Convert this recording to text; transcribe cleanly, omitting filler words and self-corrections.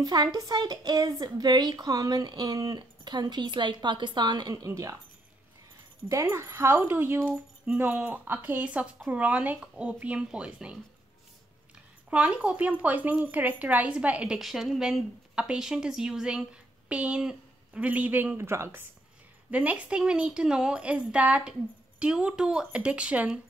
Infanticide is very common in countries like Pakistan and India. Then how do you know a case of chronic opium poisoning? Chronic opium poisoning is characterized by addiction when a patient is using pain relieving drugs. The next thing we need to know is that due to addiction,